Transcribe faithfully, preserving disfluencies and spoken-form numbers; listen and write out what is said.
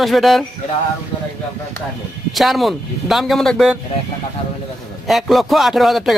আসবে এটার? এটা আর ওজন আসবে আপনার চার মণ। চার মন। দাম কেমন রাখবেন? এটা এক লাখ আঠারো হলে বেচা যাবে। এক লক্ষ আঠেরো হাজার টাকা।